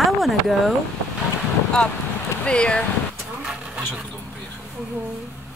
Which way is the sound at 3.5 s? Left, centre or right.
Centre.